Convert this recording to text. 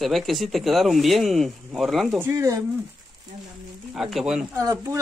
Se ve que sí te quedaron bien, Orlando. Sí, Ah, qué bueno. A la pura.